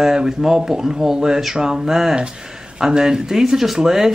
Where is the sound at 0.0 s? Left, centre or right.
Centre.